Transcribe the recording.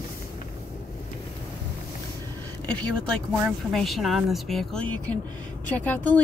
If you would like more information on this vehicle, you can check out the link.